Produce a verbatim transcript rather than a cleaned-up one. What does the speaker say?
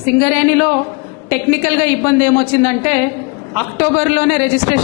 సింగరేణిలో టెక్నికల్గా ఇబ్బంది ఏమొచ్చిందంటే అక్టోబర్లోనే రిజిస్ట్రేషన్.